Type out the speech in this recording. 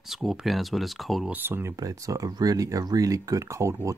Scorpion as well as Cold War Sonya Blade. So a really good Cold War